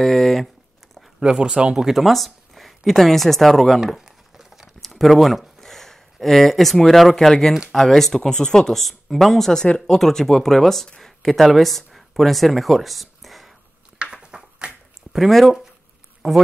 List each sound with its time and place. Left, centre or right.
0.0 s speech: centre
1.2 s speech: centre
2.0 s speech: centre
3.8 s a sound: centre
4.7 s speech: centre
14.1 s a sound: centre
15.1 s speech: centre